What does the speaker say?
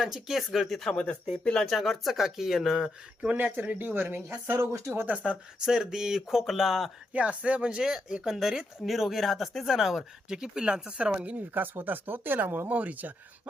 पिल्लांची केस गळती थांबत असते, पिल्लांच्या अंगावर चकाकी येणं किंवा नॅचरली डिवर्मिंग ह्या सर्व गोष्टी होत असतात. सर्दी, खोकला हे असे म्हणजे एकंदरीत निरोगी राहत असते जनावर, जे की पिल्लांचा सर्वांगीण विकास होत असतो तेलामुळे मोहरीच्या.